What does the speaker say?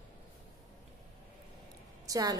ચાલો.